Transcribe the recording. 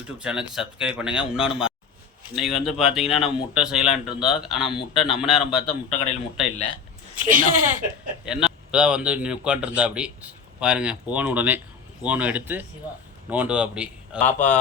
YouTube சேனலுக்கு subscribe பண்ணுங்கள். இன்னொன்று, இன்றைக்கி வந்து பார்த்தீங்கன்னா நம்ம முட்டை செய்யலான்ட்டு இருந்தோம். ஆனால் முட்டை நம்ம நேரம் பார்த்தா முட்டை கடையில் முட்டை இல்லை. என்ன என்ன இப்போ தான் வந்து உட்காந்துருந்தா அப்படி பாருங்கள். போன உடனே ஃபோனை எடுத்து நோண்டுவா அப்படி பாப்பா.